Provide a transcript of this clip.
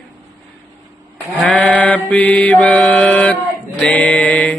Happy birthday.